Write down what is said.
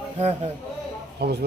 হ্যাঁ, হ্যাঁ।